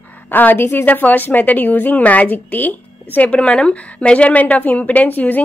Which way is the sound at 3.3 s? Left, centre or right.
Left.